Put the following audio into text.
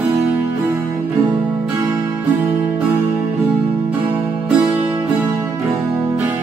(no speech)